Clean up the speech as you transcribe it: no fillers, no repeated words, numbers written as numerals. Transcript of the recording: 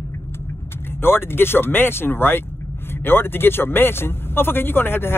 In order to get your mansion, right? In order to get your mansion, motherfucker, you're gonna have to